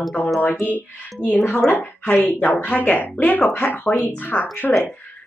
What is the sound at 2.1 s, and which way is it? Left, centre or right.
Speech, left.